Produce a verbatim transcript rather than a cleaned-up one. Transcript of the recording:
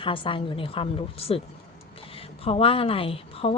คาซังอยู่ในความรู้สึก เพราะว่าอะไร เพราะ